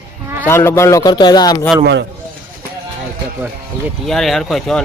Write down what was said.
સાંડલો બાંડલો કરતો હોય આમ સાનું માનો. હા, તે પણ એ તૈયારી હરખો થયો.